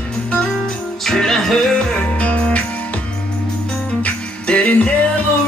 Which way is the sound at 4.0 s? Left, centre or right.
Centre.